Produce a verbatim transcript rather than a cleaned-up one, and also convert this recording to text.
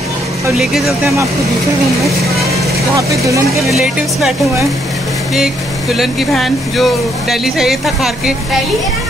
अब लेके चलते हैं हम आपको दूसरे रूम में, जहाँ पे दुल्हन के रिलेटिव्स बैठे हुए हैं। ये एक दुल्हन की बहन जो दिल्ली से आई थक हार के। दिल्ली?